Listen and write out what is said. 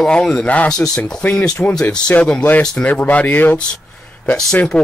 Only the nicest and cleanest ones and sell them less than everybody else. That simple